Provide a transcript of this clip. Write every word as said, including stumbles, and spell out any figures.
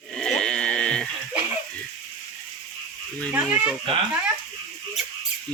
เมนูโซกับ